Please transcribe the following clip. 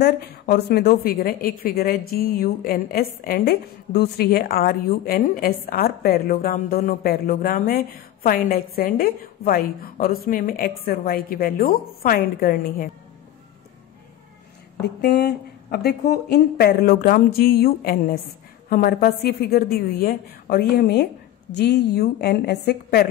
और उसमें दो फिगर है, एक फिगर है GUNS and दूसरी है RUNSR parallelogram, दोनों पैरेललोग्राम है। Find x and Y, और उसमें हमें x और y की वैल्यू फाइंड करनी है। देखते हैं अब देखो इन पैरेललोग्राम GUNS हमारे पास ये फिगर दी हुई है और ये हमें GUNS एक।